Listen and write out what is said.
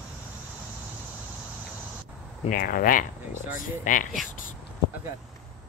Now that was fast. Yeah. Okay.